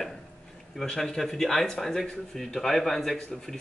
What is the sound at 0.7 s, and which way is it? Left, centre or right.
Speech, centre.